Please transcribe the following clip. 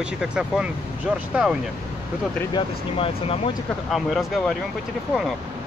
Таксофон в Джорджтауне. Тут вот ребята снимаются на мотиках, а мы разговариваем по телефону.